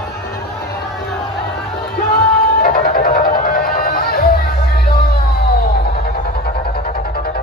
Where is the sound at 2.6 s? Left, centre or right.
Left.